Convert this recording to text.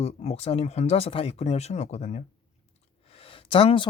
목사님 혼자서 다 이끌어낼 수는 없거든요. 장소.